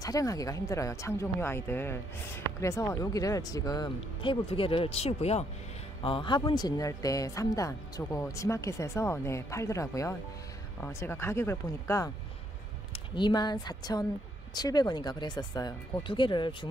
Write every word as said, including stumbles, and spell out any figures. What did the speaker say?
촬영하기가 힘들어요. 창 종류 아이들. 그래서 여기를 지금 테이블 두 개를 치우고요. 어, 화분 진열대 삼 단 저거 지마켓에서 네, 팔더라고요. 어, 제가 가격을 보니까 이만 사천칠백 원인가 그랬었어요. 그 두 개를 주문.